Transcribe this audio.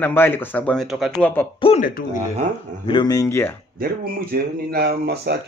Mbali kwa sababu ametoka tu hapa punde tu vile umeingia. Jaribu mwite, nina masaa.